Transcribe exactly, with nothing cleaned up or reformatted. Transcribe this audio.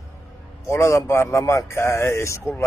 Qolada baarlamaanka ah ee isku.